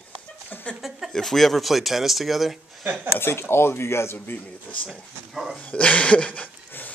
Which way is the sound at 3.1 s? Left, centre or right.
Left.